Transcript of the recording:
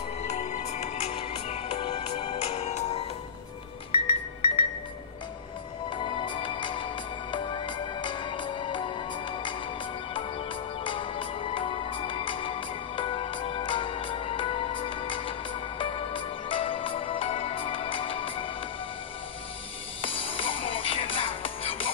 What more can I?